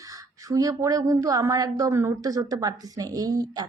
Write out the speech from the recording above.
শুয়ে পড়েও কিন্তু আমার একদম নড়তে চড়তে পারতেছি না। এই।